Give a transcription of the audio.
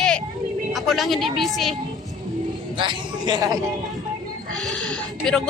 Ako lang hindi busy. Pero